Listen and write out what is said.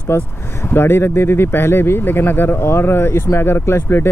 आसपास गाड़ी रख देती थी पहले भी, लेकिन अगर और इसमें अगर क्लच प्लेटें।